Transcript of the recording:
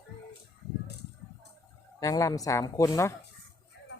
นางรำสามคนเนาะ